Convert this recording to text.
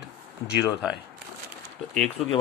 0 થાય. તો એક શું કહેવાય?